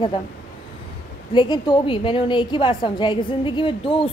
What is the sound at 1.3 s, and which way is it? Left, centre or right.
A woman's voice, centre.